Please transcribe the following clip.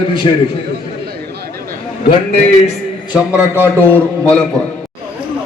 Gunners Chamrakkattur Malappuram.